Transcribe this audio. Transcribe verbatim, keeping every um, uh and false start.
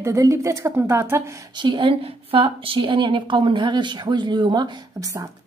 اللي بدات كتندثر شيئا فشيئا، يعني بقاو منها غير شي حوايج اليوم بساط.